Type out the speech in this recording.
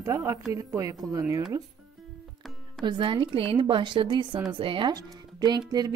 Akrilik boya kullanıyoruz. Özellikle yeni başladıysanız eğer renkleri